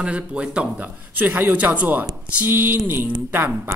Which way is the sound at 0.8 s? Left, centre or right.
Right.